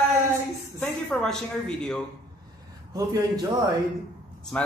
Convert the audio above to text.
Thank you for watching our video. Hope you enjoyed. Smile.